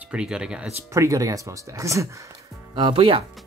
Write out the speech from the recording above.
It's pretty good against most decks. But yeah.